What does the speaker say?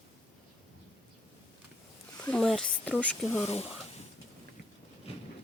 Померз трошки горох.